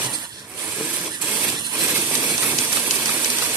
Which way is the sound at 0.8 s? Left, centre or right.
Right.